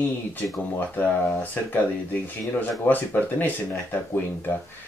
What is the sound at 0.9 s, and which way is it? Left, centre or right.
Speech, left.